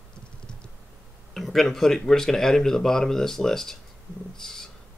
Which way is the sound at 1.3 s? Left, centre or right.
Centre.